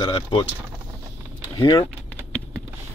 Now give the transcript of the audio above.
That I put here.